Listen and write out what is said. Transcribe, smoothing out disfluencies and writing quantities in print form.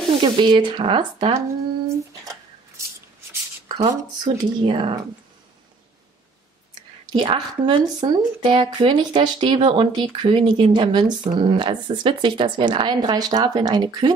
Gewählt hast, dann kommt zu dir die 8 Münzen, der König der Stäbe und die Königin der Münzen. Also es ist witzig, dass wir in allen drei Stapeln eine Königin